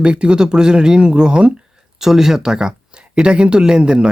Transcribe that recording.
ব্যক্তিগত প্রয়োজনে ঋণ গ্রহণ 40,000 টাকা, এটা কিন্তু লেনদেন নয়।